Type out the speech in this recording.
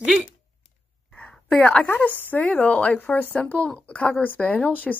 Yeet! But yeah, I gotta say though, like for a simple Cocker Spaniel, she's